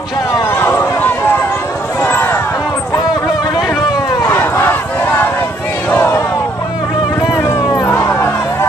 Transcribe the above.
El pueblo unido. Jamás será vencido. El pueblo unido.